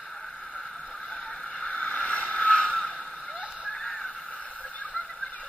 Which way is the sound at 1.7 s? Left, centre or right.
Left.